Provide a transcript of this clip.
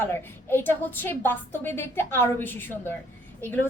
Colour. এইটা হচ্ছে বাস্তবে দেখতে আরো বেশি সুন্দর। এগুলো।